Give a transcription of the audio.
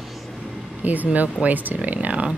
He's milk wasted right now.